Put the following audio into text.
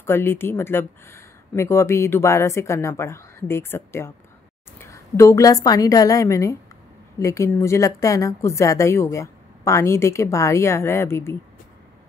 कर ली थी, मतलब मेरे को अभी दोबारा से करना पड़ा। देख सकते हो आप, 2 ग्लास पानी डाला है मैंने, लेकिन मुझे लगता है ना कुछ ज़्यादा ही हो गया। पानी दे के बाहर ही आ रहा है अभी भी।